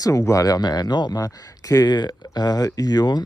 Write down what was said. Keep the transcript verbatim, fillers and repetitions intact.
Sono uguali a me, no? Ma che uh, io.